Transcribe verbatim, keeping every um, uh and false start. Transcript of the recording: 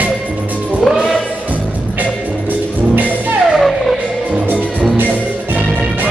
What? Hey!